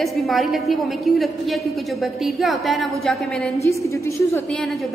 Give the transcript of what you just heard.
बीमारी लगती है वो हमें क्यों लगती है? क्योंकि जो बैक्टीरिया होता है ना वो जाके मेनिंजीज के जो टिश्यूज होते हैं ना, जो